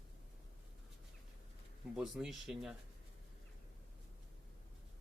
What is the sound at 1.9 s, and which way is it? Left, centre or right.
Speech, centre.